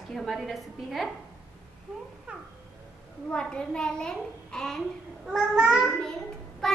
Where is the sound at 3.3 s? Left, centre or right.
Centre.